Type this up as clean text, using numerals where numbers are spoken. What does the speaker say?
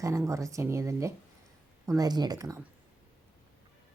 കനം കുറച്ചിനി ഇതിന്റെ ഒന്ന് അരിഞ്ഞെടുക്കണം.